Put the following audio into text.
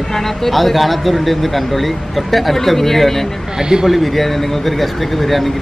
അത് കാണാത്തവരുണ്ട് ഇന്ന് കണ്ടോളി. തൊട്ട് അടുത്ത വീഡിയോ ആണ്. അടിപൊളി ബിരിയാണി. നിങ്ങൾക്കൊരു ഗസ്റ്റൊക്കെ വരികയാണെങ്കിൽ.